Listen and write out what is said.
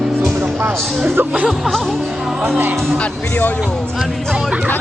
ซูมไปตรงเป้า ซูมไปตรงเป้า อัดวิดีโออยู่ อัดวิดีโออยู่